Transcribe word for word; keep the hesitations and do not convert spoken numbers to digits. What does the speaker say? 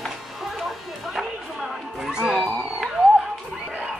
What is that?